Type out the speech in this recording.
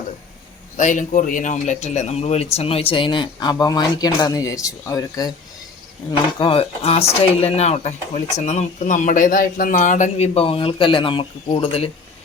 എന്തായാലും Korean omelette അല്ലേ, നമ്മൾ വെളിച്ചെണ്ണ ഒഴിച്ച് അതിനെ അപമാനിക്കണ്ടെന്ന് വിചാരിച്ചു. അവർക്ക് നമുക്ക് ആ സ്റ്റൈലിൽ തന്നെ ആവട്ടെ. വെളിച്ചെണ്ണ നമുക്ക് നമ്മുടേതായിട്ടുള്ള നാടൻ വിഭവങ്ങൾക്കല്ലേ നമുക്ക് കൂടുതൽ.